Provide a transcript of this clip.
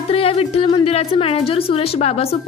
मात्र या विठ्ठल मंदिराचे मॅनेजर सुरेश बाबासो.